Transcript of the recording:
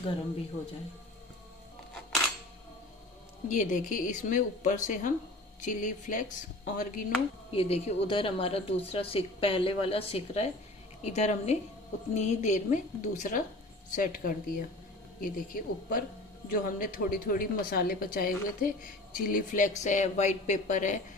गर्म भी हो जाए। ये देखिए इसमें ऊपर से हम चिली फ्लेक्स, ऑर्गिनो, ये देखिए उधर हमारा दूसरा सिक पहले वाला सिक रहा है, इधर हमने उतनी ही देर में दूसरा सेट कर दिया। ये देखिए ऊपर जो हमने थोड़ी थोड़ी मसाले बचाए हुए थे, चिली फ्लेक्स है, वाइट पेपर है।